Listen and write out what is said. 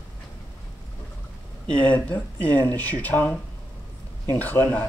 In Xuchang, in Henan.